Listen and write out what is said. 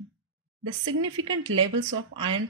The significant levels of iron